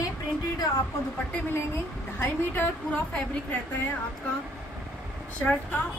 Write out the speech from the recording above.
Printed आपको दुपट्टे मिलेंगे, 2.5 मीटर पूरा फैब्रिक रहता है आपका शर्ट का।